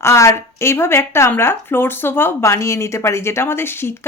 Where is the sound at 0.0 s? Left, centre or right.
Left.